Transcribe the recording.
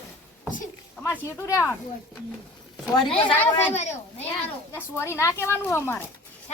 તમારે શેઠું રહેવાનું. સોરી કો સાહેબ. નહીં હારો. એટલે સોરી ના કહેવાનું અમારે.